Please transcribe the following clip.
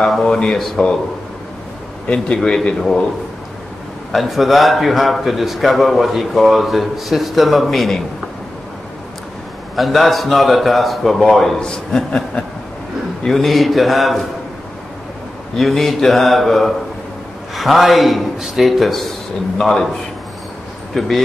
Harmonious whole, integrated whole. And for that you have to discover what he calls a system of meaning. And that's not a task for boys. You need to have a high status in knowledge to be